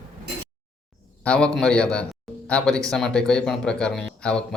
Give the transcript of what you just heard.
આવક મર્યાદા: આ પરીક્ષા માટે કોઈ પણ પ્રકારની આવક.